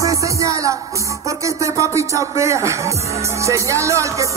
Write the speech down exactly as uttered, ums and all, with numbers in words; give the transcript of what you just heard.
Me señala, porque este papi chambea. Señalo al que.